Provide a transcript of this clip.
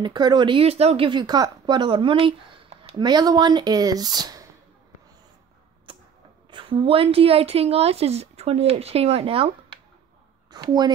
Code already used. They'll give you quite a lot of money. My other one is 2018, guys. This is 2018 right now.